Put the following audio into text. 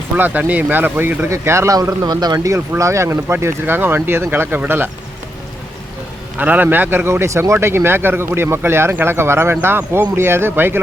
ஃபுல்லாக தண்ணி மேலே போய்கிட்டு இருக்குது. கேரளாவிலிருந்து வந்த வண்டிகள் ஃபுல்லாகவே அங்கே நிப்பாட்டி வச்சுருக்காங்க. வண்டி எதுவும் கிழக்க விடலை. அதனால் மேற்க இருக்கக்கூடிய செங்கோட்டைக்கு மேற்க இருக்கக்கூடிய மக்கள் யாரும் கிழக்க வர வேண்டாம், போக முடியாது. பைக்கில்.